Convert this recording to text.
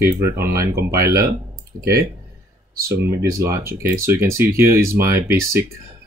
Favorite online compiler. Okay, so make this large. Okay, so you can see here is my basic.